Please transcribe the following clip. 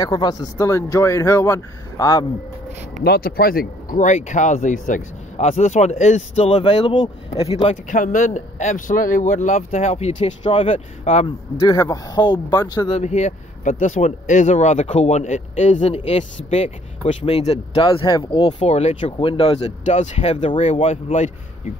Aquafrost is still enjoying her one. Not surprising, great cars, these things. So this one is still available. If you'd like to come in, absolutely would love to help you test drive it. Do have a whole bunch of them here, but this one is a rather cool one. It is an S-Spec, which means it does have all four electric windows. It does have the rear wiper blade. You